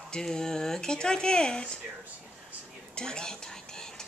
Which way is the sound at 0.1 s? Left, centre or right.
Centre.